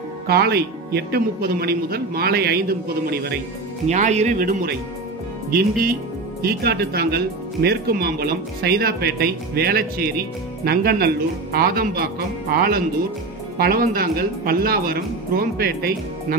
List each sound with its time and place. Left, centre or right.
0.3 s speech: right